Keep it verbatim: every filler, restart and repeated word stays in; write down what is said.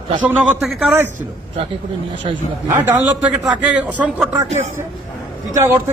অশোকনগর থেকে কারা এসেছিল? ট্রাকে করে নিয়ে আসা হয়েছিল। হ্যাঁ, ডানলপ থেকে ট্রাকে, অসংখ্য ট্রাকে এসছে, টিটাগড় থেকে।